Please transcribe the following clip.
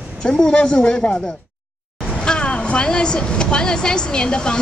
全部都是违法的。啊，还了30年的房。